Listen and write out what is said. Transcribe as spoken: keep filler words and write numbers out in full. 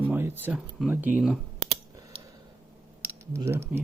Тримається надійно. Вже і.